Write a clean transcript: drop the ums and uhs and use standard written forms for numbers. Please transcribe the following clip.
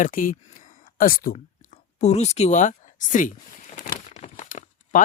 असतो, पुरुष किंवा स्त्री.